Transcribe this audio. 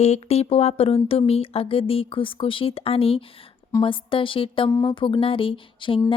एक टीप वापरून तुम्ही अगदी खुसखुशीत आणि मस्त अशी टम्म फुगणारी शेंगदाणे.